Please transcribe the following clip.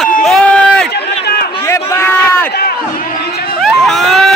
ये बात।